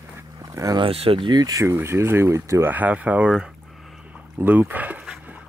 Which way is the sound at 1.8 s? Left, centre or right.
Right.